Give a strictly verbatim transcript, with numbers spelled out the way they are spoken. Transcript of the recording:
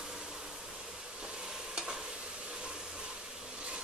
(no speech)